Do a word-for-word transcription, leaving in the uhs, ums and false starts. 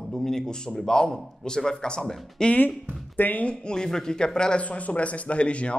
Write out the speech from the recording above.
Do minicurso sobre Bauman, você vai ficar sabendo. E tem um livro aqui que é Preleções sobre a Essência da Religião.